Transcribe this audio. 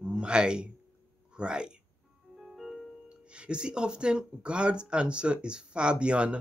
my cry. You see, often God's answer is far beyond